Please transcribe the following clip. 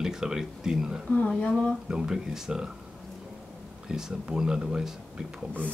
Legs are very thin. Oh, yeah lor. Don't break his bone, otherwise big problem.